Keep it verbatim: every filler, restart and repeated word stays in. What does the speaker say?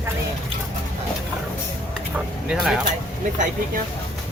นี่เท่าไหร่ครับ ไม่ใส่พริกนะ